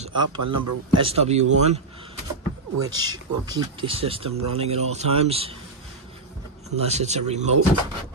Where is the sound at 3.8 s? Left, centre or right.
Centre.